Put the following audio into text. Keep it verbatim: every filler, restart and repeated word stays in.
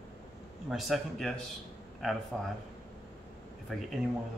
My second guess out of five. If I get any one of